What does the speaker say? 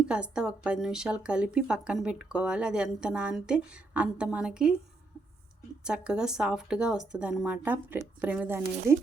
కాస్త ఒక 10 నిమిషాలు కలిపి పక్కన పెట్టుకోవాలి. అది ఎంత నానితే అంత మనకి చక్కగా సాఫ్ట్గా వస్తుంది అనమాట ప్రమిద అనేది.